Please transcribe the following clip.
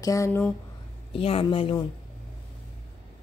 كانوا يعملون.